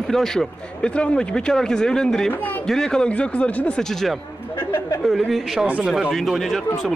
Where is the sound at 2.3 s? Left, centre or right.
Left.